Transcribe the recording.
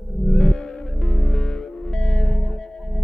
(no speech)